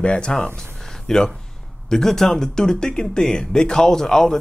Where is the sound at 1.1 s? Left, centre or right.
Centre.